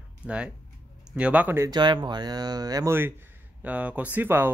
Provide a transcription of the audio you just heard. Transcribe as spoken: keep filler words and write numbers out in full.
Đấy. Nhiều bác còn điện cho em hỏi uh, em ơi, uh, có ship vào.